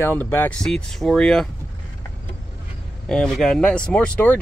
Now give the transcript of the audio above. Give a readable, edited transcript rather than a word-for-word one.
Down the back seats for you. And we got nice more storage.